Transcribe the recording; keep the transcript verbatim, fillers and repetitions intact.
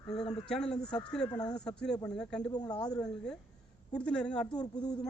எங்கள் நம்ம சேனல் வந்து சப்ஸ்கிரைப் பண்ணாதவங்க சப்ஸ்கிரைப் பண்ணுங்கள். கண்டிப்பாக உங்களோட ஆதரவு எங்களுக்கு கொடுத்துன்னு இருங்க. அடுத்து ஒரு புது விதமான.